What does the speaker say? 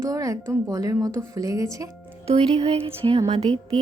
একদম বলের মতো ফুলে গেছে। তৈরি হয়ে গেছে আমাদের।